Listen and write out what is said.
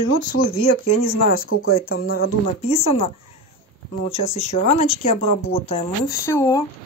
Живет свой век. Я не знаю, сколько ей там на роду написано. Но вот сейчас еще раночки обработаем, и все.